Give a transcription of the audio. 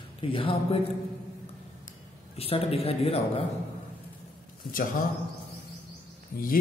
तो यहाँ आपको एक स्टार्टर दिखाई दे रहा होगा, जहाँ ये।